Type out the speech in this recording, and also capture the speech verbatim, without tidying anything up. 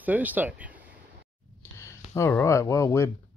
Thursday. All right, well, we're